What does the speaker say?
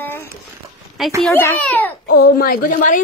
I see your basket. Oh my goodness, what is